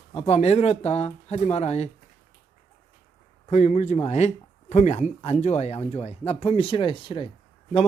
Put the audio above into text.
아빠 매들었다. 하지 마라. 범이 물지 마. 범이 안 좋아해, 안 좋아해. 나 범이 싫어해, 싫어해.